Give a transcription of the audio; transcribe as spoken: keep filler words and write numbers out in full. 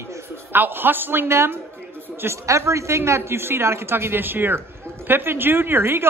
Out hustling them. Just everything that you've seen out of Kentucky this year. Pippen Junior, he goes.